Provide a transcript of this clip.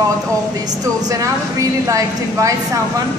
About all these tools, and I would really like to invite someone.